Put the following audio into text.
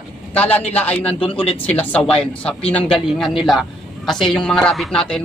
Kala nila ay nandun ulit sila sa wild, sa pinanggalingan nila. Kasi yung mga rabbit natin,